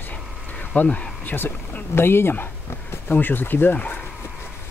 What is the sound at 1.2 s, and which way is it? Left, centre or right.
Speech, left.